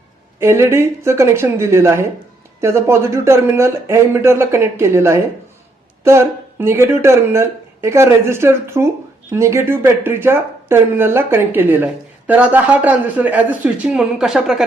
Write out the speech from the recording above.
एलईडीचं connection दिलेलं आहे. त्याचा पॉझिटिव्ह टर्मिनल ह्या इमिटरला कनेक्ट केलेला आहे, तर निगेटिव्ह टर्मिनल एका resistor through negative बॅटरीच्या टर्मिनलला कनेक्ट केलेला आहे. तर आता हा transistor as a switching म्हणून कशा प्रकारे